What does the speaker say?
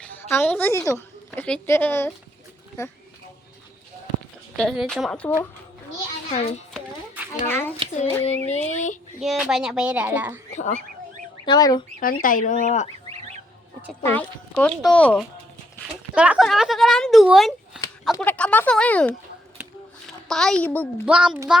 Angsa situ. Kat kereta. Ha? Kat kereta mak tu. Ni anak Ha, ni. angsa. Anak angsa. Ni. Dia banyak berak lah. Ha. Nampak tu? Lantai tu nampak. Macam tai. Kotor. Kalau aku nak masuk ke dalam tu pun, aku tak masuk je. Tai berbam.